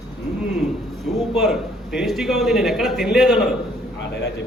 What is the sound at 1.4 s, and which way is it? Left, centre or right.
A man's voice, centre.